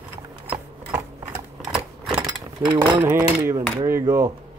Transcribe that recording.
See, one hand even. There you go.